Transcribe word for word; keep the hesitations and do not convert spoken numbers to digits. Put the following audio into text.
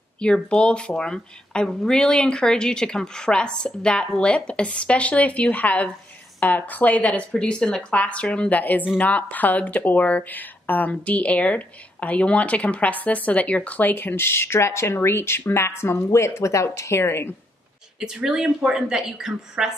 Your bowl form. I really encourage you to compress that lip, especially if you have uh, clay that is produced in the classroom that is not pugged or um, de-aired. Uh, you'll want to compress this so that your clay can stretch and reach maximum width without tearing. It's really important that you compress